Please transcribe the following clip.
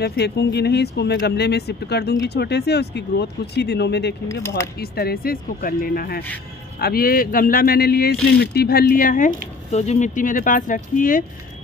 मैं फेंकूंगी नहीं, इसको मैं गमले में शिफ्ट कर दूंगी छोटे से। उसकी ग्रोथ कुछ ही दिनों में देखेंगे बहुत। इस तरह से इसको कर लेना है। अब ये गमला मैंने लिए, इसमें मिट्टी भर लिया है। तो जो मिट्टी मेरे पास रखी है।